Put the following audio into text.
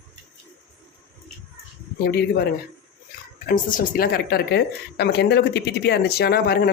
எப்படி இருக்குது பாருங்கள். கன்சிஸ்டன்சிலாம் கரெக்டாக இருக்குது. நமக்கு எந்த அளவுக்கு திப்பி திப்பியாக இருந்துச்சு. ஆனால் பாருங்கள்.